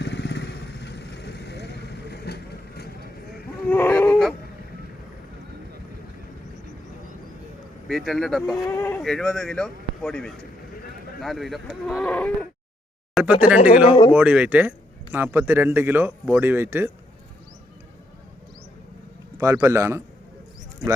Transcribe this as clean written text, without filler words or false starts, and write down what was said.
ബീറ്റലിന്റെ dabba 70 kilo body weight, 4 kilo 42 kilo body weight, 42 kilo body weight, പാൽപ്പല്ലാണ്.